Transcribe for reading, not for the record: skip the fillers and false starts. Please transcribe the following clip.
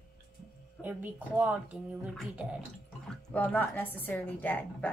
It would be clogged and you would be dead. Well, not necessarily dead, but.